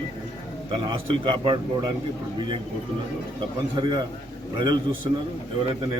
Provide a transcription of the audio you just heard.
తన ఆస్తులు కాపాడుకోవడానికి ఇప్పుడు బీజేపీ పోతున్నారు. తప్పనిసరిగా ప్రజలు చూస్తున్నారు. ఎవరైతే.